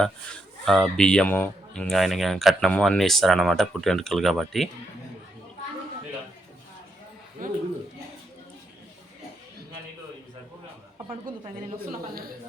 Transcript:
బియ్యము, ఇంకా ఆయన కట్నము అన్నీ ఇస్తారన్నమాట పుట్టెంటుకలు కాబట్టి. పడుకుంది, నేను వస్తున్నా.